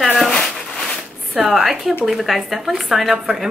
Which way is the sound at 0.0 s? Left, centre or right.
Centre.